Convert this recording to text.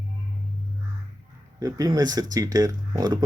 எப்பயுமே சிரிச்சுக்கிட்டே இருக்கும். ஒரு.